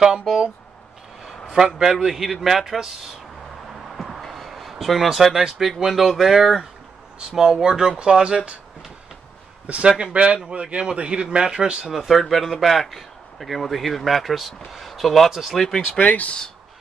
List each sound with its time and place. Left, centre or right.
1.5 s a man's voice: centre
3.9 s a sound: centre
5.6 s a man's voice: centre
9.7 s a man's voice: right
11.8 s a man's voice: centre
16.0 s speech: left